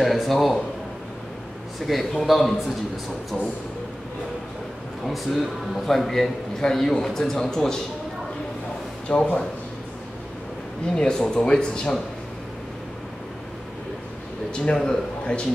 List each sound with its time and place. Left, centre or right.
0.0 s a man's voice: centre
1.9 s a man's voice: centre
5.0 s a man's voice: centre
9.1 s speech: left
11.0 s speech: centre
14.5 s speech: centre